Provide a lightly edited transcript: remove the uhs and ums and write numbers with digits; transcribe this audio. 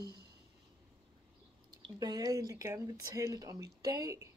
Hvad jeg egentlig gerne vil tale lidt om i dag,